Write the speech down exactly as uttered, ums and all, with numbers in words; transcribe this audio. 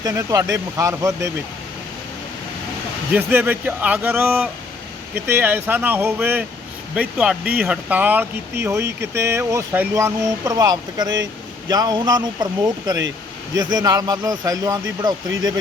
ਨੇ ਤੁਹਾਡੇ ਮੁਖਾਲਫਤ ਦੇ ਵਿੱਚ, ਜਿਸ ਦੇ ਵਿੱਚ ਅਗਰ ਕਿਤੇ ਐਸਾ ਨਾ ਹੋਵੇ ਬਈ ਤੁਹਾਡੀ ਹੜਤਾਲ ਕੀਤੀ ਹੋਈ ਕਿਤੇ ਉਹ ਸੈਲੂਆਂ ਨੂੰ ਪ੍ਰਭਾਵਿਤ ਕਰੇ ਜਾਂ ਉਹਨਾਂ ਨੂੰ ਪ੍ਰਮੋਟ ਕਰੇ, ਜਿਸ ਦੇ ਨਾਲ ਮਤਲਬ ਸੈਲੂਆਂ ਦੀ ਬੜ੍ਹੋਤਰੀ ਦੇ ਵਿੱਚ।